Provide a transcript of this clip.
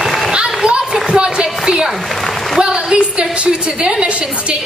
And what a Project Fear! Well, at least they're true to their mission statement.